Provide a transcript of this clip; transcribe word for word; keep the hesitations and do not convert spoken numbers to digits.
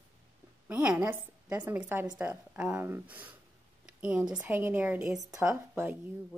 Man, that's, that's some exciting stuff. Um, and just hanging there is tough, but you